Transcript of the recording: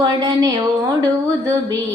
ಒಡನೆ ಓಡುವುದು.